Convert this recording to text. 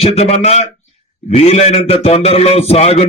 రక్షించమన్నా వీలైనంత తొందరలో సాగు.